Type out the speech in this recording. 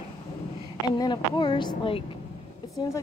And then, of course, like, it seems like